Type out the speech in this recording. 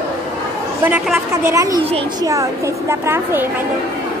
Vou naquelas cadeiras ali, gente, ó. Não sei se dá pra ver, mas eu...